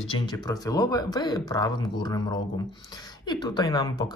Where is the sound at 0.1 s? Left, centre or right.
Centre.